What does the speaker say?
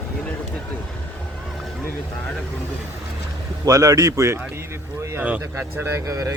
മീനെടുത്തിട്ട് ഉള്ളിൽ താഴെ കൊണ്ടുപോയി. വല അടിയിൽ പോയി. അടിയിൽ പോയി അതിന്റെ കച്ചടയൊക്കെ വരെ.